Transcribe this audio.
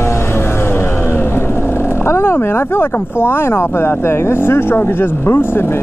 I don't know, man. I feel like I'm flying off of that thing. This two-stroke is just boosting me.